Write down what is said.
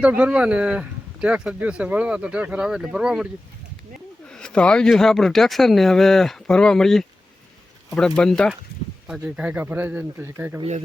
તો ભરવા ને ટેક્સર દિવસે વળવા, તો ટેક્સર આવે એટલે ભરવા મળીએ. તો આવી ગયું છે આપણું ટેક્સર ને હવે ભરવા મળીએ આપણે બનતા. બાકી કાંઈ ભરાઈ જાય ને પછી કાંઈ વ્યાજ.